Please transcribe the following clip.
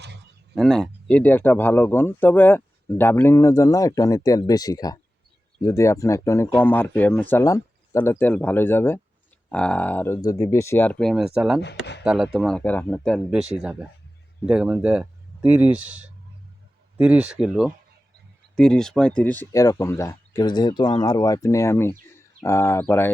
হ্যাঁ, এটি একটা ভালো গুণ। তবে ডাবলিংয়ের জন্য একটুখানি তেল বেশি খায়। যদি আপনি একটুখানি কম আরপিএমে চালান তাহলে তেল ভালোই যাবে, আর যদি বেশি আরপিএমে চালান তাহলে তোমার আপনার তেল বেশি যাবে। দেখবেন যে 30 কিলো, 30-35 এরকম যায়। কিন্তু যেহেতু আমার ওয়াইফ নিয়ে আমি প্রায়।